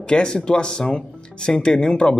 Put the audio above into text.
Qualquer situação sem ter nenhum problema.